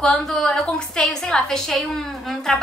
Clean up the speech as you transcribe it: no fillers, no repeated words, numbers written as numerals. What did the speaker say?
Quando eu conquistei, sei lá, fechei um trabalho.